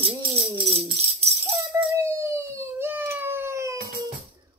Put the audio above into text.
Tambourine! Yay!